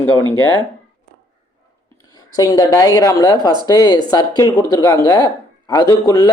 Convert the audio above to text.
கவனிங்க. ஸோ இந்த டயக்ராமில் first circle கொடுத்துருக்காங்க. அதுக்குள்ளே.